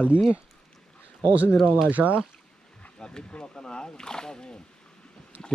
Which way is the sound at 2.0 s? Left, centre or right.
Centre.